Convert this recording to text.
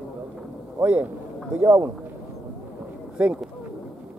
Oye, tú llevas uno. 5.